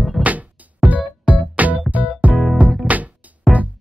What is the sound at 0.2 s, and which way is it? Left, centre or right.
Music, right.